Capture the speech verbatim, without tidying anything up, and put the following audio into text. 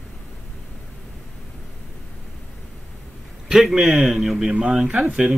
Pigman, you'll be in mine. Kind of fitting.